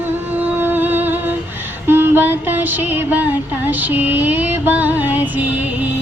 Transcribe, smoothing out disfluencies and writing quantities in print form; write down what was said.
বাতাসে বাতাসে বাজে।